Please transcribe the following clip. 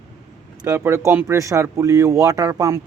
তারপরে কম্প্রেসার পুলি, water pump.